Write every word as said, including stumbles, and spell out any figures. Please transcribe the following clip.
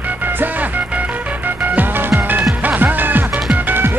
Zé.